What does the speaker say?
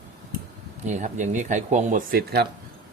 นี่ครับ อย่างนี้ไขควงหมดสิทธิ์ครับ